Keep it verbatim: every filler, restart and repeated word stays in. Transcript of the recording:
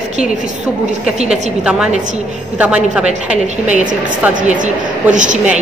التفكير في السبل الكفيلة بضمانة بضمان بطبيعة الحال الحماية الاقتصادية والاجتماعية.